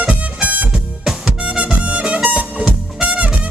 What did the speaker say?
(no speech)